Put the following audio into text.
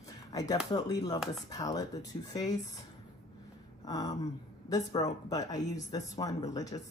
I definitely love this palette, the Too Faced. This broke, but I use this one religiously.